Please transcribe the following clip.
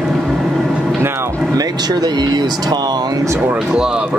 Now, make sure that you use tongs or a glove or